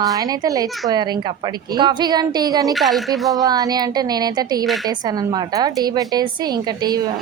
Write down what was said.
ఆయన అయితే లేచిపోయారు. ఇంక అప్పటికి కాఫీ కానీ టీ కానీ కలిపి బావా అని అంటే నేనైతే టీ పెట్టేశాను అనమాట. టీ పెట్టేసి ఇంకా టీ.